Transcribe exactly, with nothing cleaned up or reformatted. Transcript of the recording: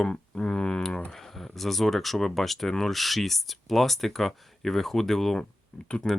м, зазор, якщо ви бачите, нуль шість пластика, і виходило тут не.